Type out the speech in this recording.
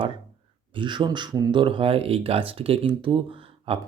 ভীষণ সুন্দর হয় এই গাছটিকে কিন্তু।